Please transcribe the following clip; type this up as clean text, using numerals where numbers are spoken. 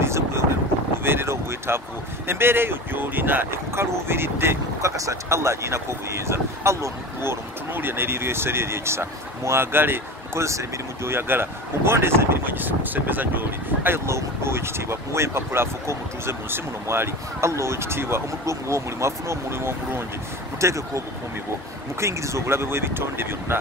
Lubeerera obwetaavu bwo. Embeera eyo gy'olina ekukaluubiridde, okukakasa nti Allah agirinako obuyinza. Allah omuddu wo ono mutunuulire n'eriiso lye ery'ekisa, mwagale, mukozesa emirimu gy'oyagala, mugondeze emirimu egikusembeza gy'oli. Ayi Allah, omuddu ow'ekitiibwa muwe empapula afuuke omutuuze mu nsi muno mwali. Allah ow'ekitiibwa, omuddu omuwe omulimu, afune omulimu omulungi, muteekeko obukuumi bwo, mukingirize obulabe bw'ebitonde byonna.